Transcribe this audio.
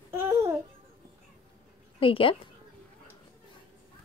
Wake up.